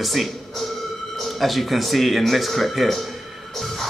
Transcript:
Seat, as you can see in this clip here.